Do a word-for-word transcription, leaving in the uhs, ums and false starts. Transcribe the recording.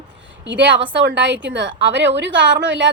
ഇതേ അവസ്ഥ ഉണ്ടായിരിക്കുന്നത്. അവരെ ഒരു കാരണമില്ലാതെ.